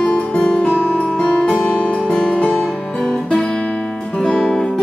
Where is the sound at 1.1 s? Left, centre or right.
Centre.